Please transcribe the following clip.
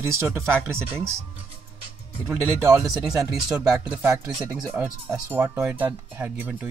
Restore to factory settings. It will delete all the settings and restore back to the factory settings as what Toyota had given to